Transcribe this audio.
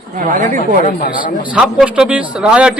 Sub post office Rajhati.